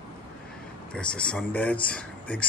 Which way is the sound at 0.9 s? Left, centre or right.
Centre.